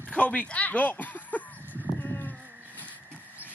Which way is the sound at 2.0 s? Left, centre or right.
Left.